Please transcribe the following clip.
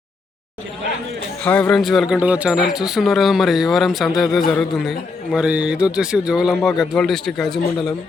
Hi friends, welcome to the channel. చూస్తున్నారు కదా, మరి ఈ వారం సంత అయితే జరుగుతుంది. మరి ఇది వచ్చేసి జోగులాంబ గద్వాల్ డిస్టిక్ ఐజ మండలం.